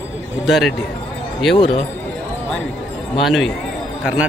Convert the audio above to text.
బుద్ధారెడ్డి. ఏ ఊరు? మానవి, కర్ణాటక.